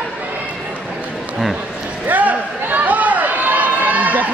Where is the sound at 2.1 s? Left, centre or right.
Right.